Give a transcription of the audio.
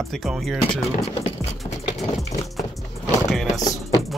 Optic on here too. Okay, that's